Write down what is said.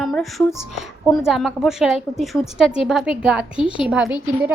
আমরা সূচ কোনো জামা কাপড় সেলাই করতে সূচটা যেভাবে গাঁথি সেভাবেই কিন্তু এটা।